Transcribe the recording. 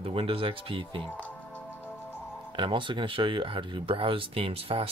The Windows XP theme. And I'm also going to show you how to browse themes fast.